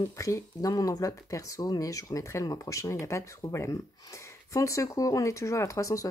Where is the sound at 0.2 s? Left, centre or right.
Left.